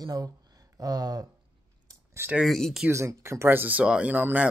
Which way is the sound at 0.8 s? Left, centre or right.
Right.